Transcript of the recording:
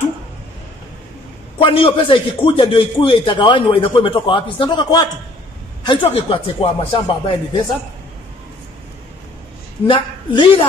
Kwani hiyo pesa ikikuja ndio ikuwe itagawanywa, inakuwa imetoka wapi? Zinatoka kwa watu, haitoki kwa mashamba ambayo ni desert. Na lila.